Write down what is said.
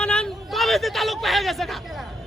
কবে তালুক হয়ে গেছে।